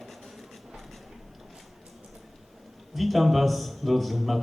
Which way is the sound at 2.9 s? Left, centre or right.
Centre.